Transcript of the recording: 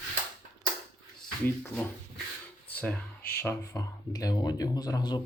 Світло. Це шафа для одягу зразу.